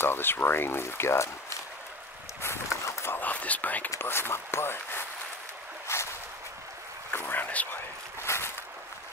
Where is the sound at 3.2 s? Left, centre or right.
Left.